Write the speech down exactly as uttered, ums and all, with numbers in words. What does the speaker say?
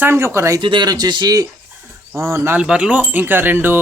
దానికి ఒక రైతు దగ్గర వచ్చేసి ఆ, నాలుగు బర్రెలు ఇంకా రెండు.